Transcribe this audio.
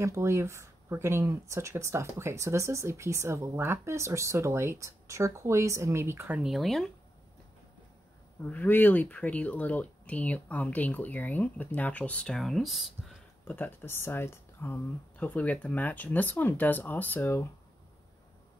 Can't believe we're getting such good stuff. Okay, so this is a piece of lapis or sodalite, turquoise, and maybe carnelian. Really pretty little dangle earring with natural stones. Put that to the side. Hopefully we get the match. And this one does also